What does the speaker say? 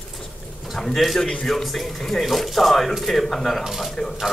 잠재적인 위험성이 굉장히 높다 이렇게 판단을 한 것 같아요.